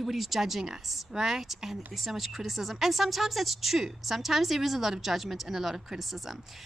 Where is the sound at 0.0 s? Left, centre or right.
Centre.